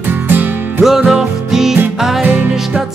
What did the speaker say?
Nur noch die eine Station.